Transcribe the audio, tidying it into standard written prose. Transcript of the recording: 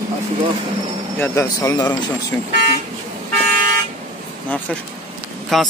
Я дар салон дарон шам съёмка. Нархаш.